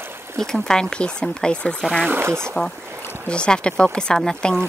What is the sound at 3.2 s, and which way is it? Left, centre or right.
Speech, centre.